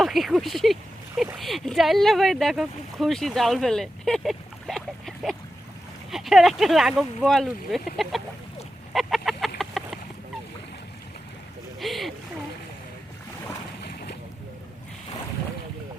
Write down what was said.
কি খুশি জানলে ভাই, দেখো খুব খুশি জাল ফেলে। এর একটা রাঘব বোয়াল উঠবে।